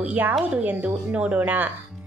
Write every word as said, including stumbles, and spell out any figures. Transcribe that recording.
ಯಾವುದು ಎಂದು ನೋಡೋಣ.